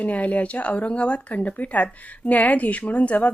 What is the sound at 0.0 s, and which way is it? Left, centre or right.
A woman's voice, left.